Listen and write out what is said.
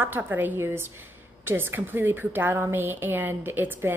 Laptop that I used just completely pooped out on me, and it's been